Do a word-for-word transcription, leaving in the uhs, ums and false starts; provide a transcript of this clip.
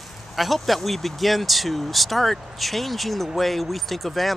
I hope that we begin to start changing the way we think of animals.